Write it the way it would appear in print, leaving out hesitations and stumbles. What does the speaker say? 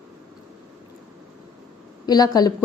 ఇలా కలుపుకు.